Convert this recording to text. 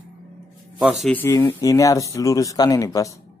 Posisi ini harus diluruskan ini, Bos.